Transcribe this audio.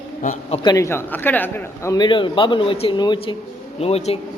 ఒక్క నిమిషం, అక్కడ అక్కడ మీరు బాబు నువ్వు వచ్చి, నువ్వు వచ్చి, నువ్వు వచ్చి.